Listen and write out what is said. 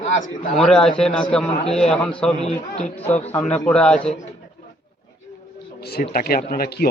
মরে আছে না কেমন কি, এখন সব ইট টিট সব সামনে পড়ে আছে। সে তাকে আপনারা কি